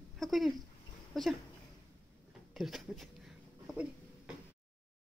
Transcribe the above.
はこいで。おちゃん。手を食べて。はこいで。